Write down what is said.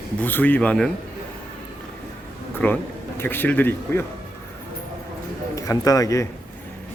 무수히 많은 그런 객실들이 있고요. 간단하게.